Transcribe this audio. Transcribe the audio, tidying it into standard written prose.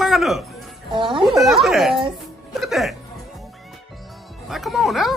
Lineup. Who does that? Look at that. Like, come on now.